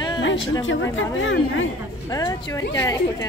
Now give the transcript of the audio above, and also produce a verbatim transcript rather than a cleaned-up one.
Ờ, chưa chạy.